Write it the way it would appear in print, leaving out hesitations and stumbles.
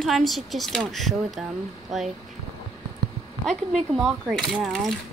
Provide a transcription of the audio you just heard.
Sometimes you just don't show them. Like, I could make a MOC right now.